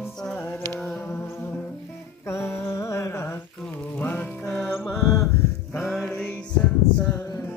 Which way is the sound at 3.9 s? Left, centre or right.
Centre.